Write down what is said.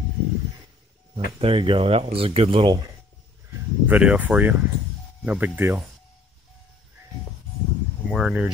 But there you go. That was a good little video for you. No big deal. I'm wearing new